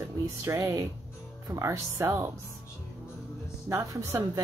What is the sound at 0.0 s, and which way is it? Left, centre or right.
Speech, right.